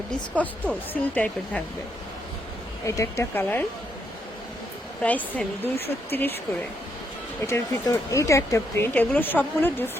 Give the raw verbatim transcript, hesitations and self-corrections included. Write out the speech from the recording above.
Viscose তো silk টাইপের থাকবে। এটা একটা colour, price same দুইশো তিরিশ করে। এটার ভিতর এইটা একটা প্রিন্ট, এগুলো সবগুলো ডিফারেন্ট।